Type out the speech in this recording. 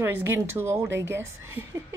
He's getting too old, I guess.